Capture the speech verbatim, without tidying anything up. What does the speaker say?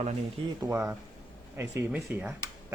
รณีที่ตัว ไอ ซี ไม่เสีย